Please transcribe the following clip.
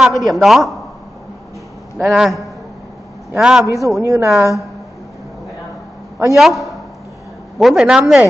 Cái điểm đó. Đây này. Nhá, ví dụ như là bao nhiêu? 4,5 này.